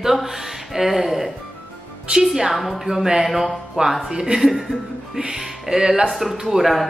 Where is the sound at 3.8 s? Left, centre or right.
Right.